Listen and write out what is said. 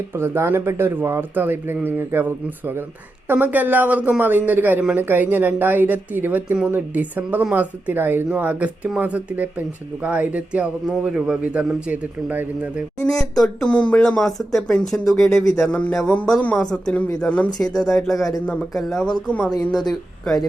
പ്രധാനപ്പെട്ട ഒരു വാർത്ത അറിയിപ്പിലേക്ക് നിങ്ങൾക്ക് ഏവർക്കും സ്വാഗതം. നമുക്കെല്ലാവർക്കും അറിയുന്ന ഒരു കാര്യമാണ്, കഴിഞ്ഞ 2023 ഡിസംബർ മാസത്തിലായിരുന്നു ആഗസ്റ്റ് മാസത്തിലെ പെൻഷൻ തുക 1600 രൂപ വിതരണം ചെയ്തിട്ടുണ്ടായിരുന്നത്. ഇതിന് തൊട്ടു മുമ്പുള്ള മാസത്തെ പെൻഷൻ തുകയുടെ വിതരണം നവംബർ മാസത്തിലും വിതരണം ചെയ്തതായിട്ടുള്ള കാര്യം നമുക്കെല്ലാവർക്കും അറിയുന്നത് കാര്യം.